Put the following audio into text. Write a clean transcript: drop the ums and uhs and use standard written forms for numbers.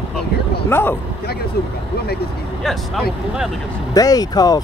Oh, you're calling. No. Can I get a supervisor? We'll make this easier. Yes, I will gladly get a supervisor. They call.